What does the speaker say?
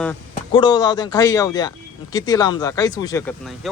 कुठं जाऊ द्या, काही येऊ द्या, किती लांब जा, काहीच होऊ शकत नाही.